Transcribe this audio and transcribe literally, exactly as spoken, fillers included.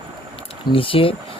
নিচে।